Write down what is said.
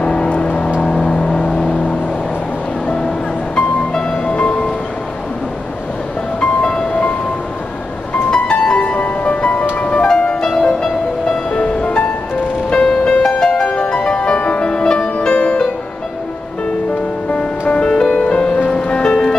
(no speech)